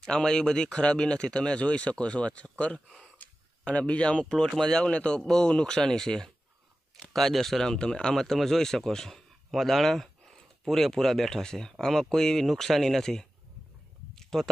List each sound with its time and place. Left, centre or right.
0.0 s speech: centre
3.6 s speech: left
14.1 s a sound: centre